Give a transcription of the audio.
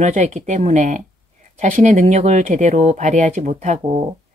무너져 있기 때문에 자신의 능력을 제대로 발휘하지 못하고.